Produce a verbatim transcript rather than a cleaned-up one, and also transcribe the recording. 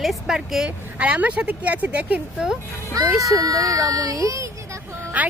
Palace পার্কে। আর আমার সাথে কি আছে দেখেন তো, দুই সুন্দরী রমণী। আর।